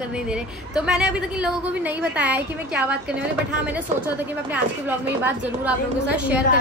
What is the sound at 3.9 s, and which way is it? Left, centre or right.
Speech, right.